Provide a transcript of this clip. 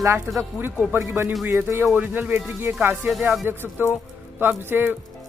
Last तक पूरी copper की बनी हुई है। तो ये ओरिजिनल बैटरी की एक खासियत है, आप देख सकते हो। तो आप इसे